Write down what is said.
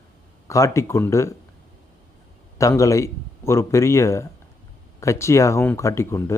காட்டிக்கொண்டு, தங்களை ஒரு பெரிய கட்சியாகவும் காட்டிக்கொண்டு.